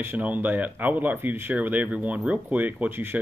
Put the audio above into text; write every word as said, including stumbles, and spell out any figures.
On that, I would like for you to share with everyone real quick what you shared.